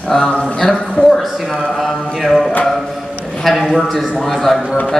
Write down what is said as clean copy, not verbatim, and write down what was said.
And of course, having worked as long as I've worked,